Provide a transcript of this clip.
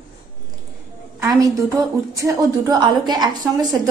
আমি দুটো উচ্ছে ও দুটো আলুকে একসঙ্গে সেদ্ধ।